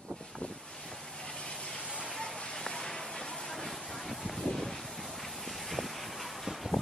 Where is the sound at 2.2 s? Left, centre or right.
Centre.